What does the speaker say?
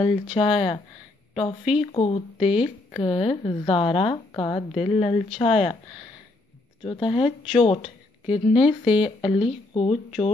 ललचाया। Toffee को देखकर ज़ारा का दिल ललचाया। चौथा है चोट। गिरने से अली को चोट।